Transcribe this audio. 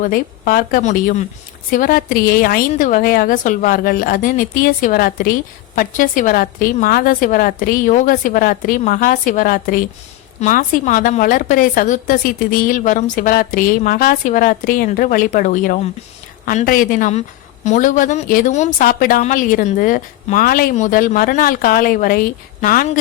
பார்க்க முடியும். சிவராத்திரியை 5 வகையாக சொல்வார்கள். அது நித்திய சிவராத்திரி, பட்ச சிவராத்திரி, மாத சிவராத்திரி, யோக சிவராத்திரி, மகா சிவராத்திரி. மாசி மாதம் வளர்பிறை சதுர்த்தசி திதியில் வரும் சிவராத்திரியை மகா சிவராத்திரி என்று வழிபடுகிறோம். அன்றைய தினம் முழுவதும் எதுவும் சாப்பிடாமல் இருந்து மாலை முதல் மறுநாள் காலை வரை 4